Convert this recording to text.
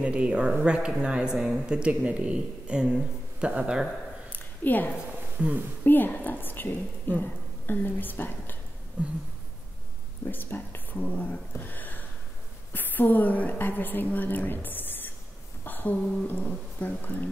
Or recognizing the dignity in the other. Yeah. Yeah, that's true. Yeah. And the respect. Respect for everything, whether it's whole or broken.